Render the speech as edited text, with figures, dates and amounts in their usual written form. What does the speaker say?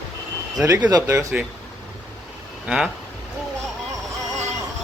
झाली की झोप कशी? हा.